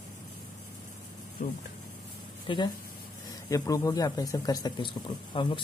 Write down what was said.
Proved, ठीक है, ये प्रूव हो गया, आप ऐसे कर सकते हो इसको प्रूव। अब हम लोग।